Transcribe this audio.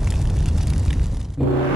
(no speech)